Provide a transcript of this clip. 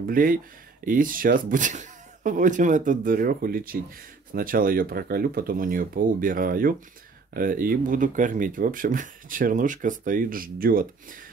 Рублей. И сейчас будем эту дуреху лечить. Сначала ее проколю, потом у нее поубираю и буду кормить. В общем, чернушка стоит, ждет.